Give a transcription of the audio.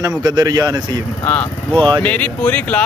मुकद्दर या नसीब। हाँ, वो आज मेरी पूरी क्लास।